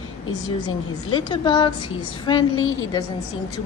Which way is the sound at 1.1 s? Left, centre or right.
Centre.